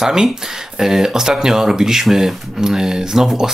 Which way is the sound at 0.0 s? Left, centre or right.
Right.